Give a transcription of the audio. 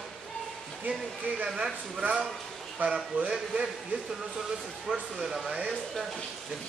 Y tienen que ganar su grado para poder ver, y esto no solo es esfuerzo de la maestra, del